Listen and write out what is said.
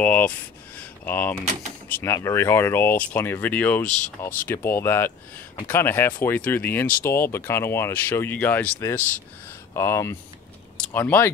Off. It's not very hard at all. There's plenty of videos. I'll skip all that. I'm kind of halfway through the install, but kind of want to show you guys this. On my